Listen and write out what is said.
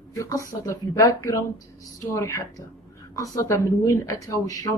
في قصته، في ال background story، حتى قصته من وين أتى وشلون.